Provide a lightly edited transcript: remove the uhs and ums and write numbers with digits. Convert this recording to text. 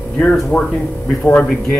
Gears working before I begin.